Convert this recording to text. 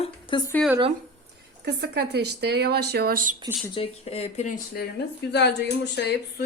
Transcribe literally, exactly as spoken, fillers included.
Kısıyorum. Kısık ateşte yavaş yavaş pişecek pirinçlerimiz. Güzelce yumuşayıp su